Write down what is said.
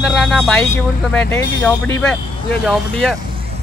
राणा भाई की उन पे बैठे हैं जी झोपड़ी पे, ये झोपड़ी है।